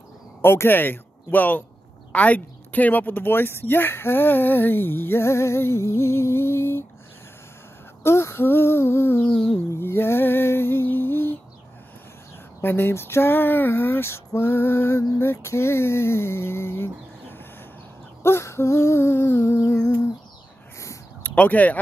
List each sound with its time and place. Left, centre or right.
0.4 s speech: left
8.0 s music: left
9.3 s a sound: centre
9.8 s a sound: left
12.6 s speech: left
15.1 s music: left
18.2 s music: left
21.4 s speech: centre